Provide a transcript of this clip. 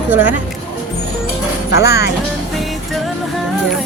คืออะไรคะเนี่ย สาหร่าย เยอะ